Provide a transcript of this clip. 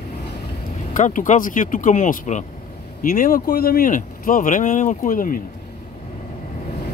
Както казах, е тук мога спра. И няма кой да мине. В това време няма кой да мине.